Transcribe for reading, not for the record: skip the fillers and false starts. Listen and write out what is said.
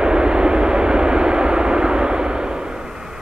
(no speech)